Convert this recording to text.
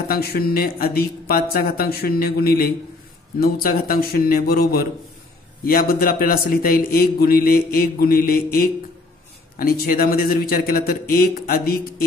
घातांक 0 अधिक 5चा घातांक 0 गुणिले 9चा घातांक 0 बरोबर, याबद्दल आपल्याला असं लिहिता येईल 1 गुणिले 1 गुणिले 1 आणि छेदामध्ये जर विचार केला तर 1 अधिक.